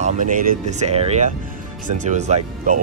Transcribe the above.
Dominated this area since it was like the